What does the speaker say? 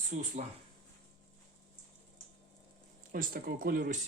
Сусла. Ось такого кольору.